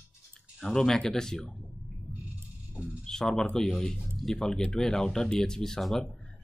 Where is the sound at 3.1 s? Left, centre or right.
Centre.